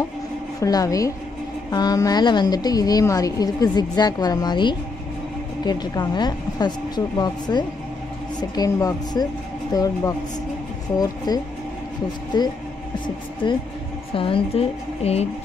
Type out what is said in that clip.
ஃபுல்லாகவே. மேலே வந்துட்டு இதே மாதிரி இதுக்கு ஜிக்ஸாக் வர மாதிரி கேட்டிருக்காங்க. First box, second box, third box, fourth, fifth, sixth, seventh, eighth.